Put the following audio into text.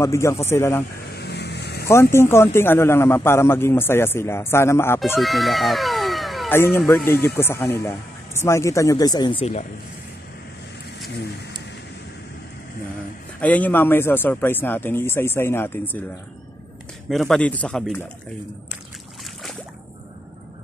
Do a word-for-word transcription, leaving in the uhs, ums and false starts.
Mabigyan ko sila ng konting-konting ano lang naman para maging masaya sila. Sana ma-appreciate nila at ayun yung birthday gift ko sa kanila. Tapos makikita nyo guys, ayun sila. Ayun. Yan. Ayan yung mamaya sa surprise natin. Iisa-isay natin sila. Meron pa dito sa kabila. Ayun.